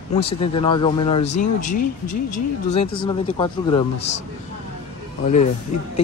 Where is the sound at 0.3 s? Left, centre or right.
Centre.